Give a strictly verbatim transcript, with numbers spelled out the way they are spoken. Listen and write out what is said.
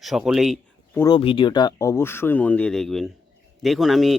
সকলেই পুরো ভিডিওটা অবশ্যই মন দিয়ে দেখবেন। দেখুন, আমি।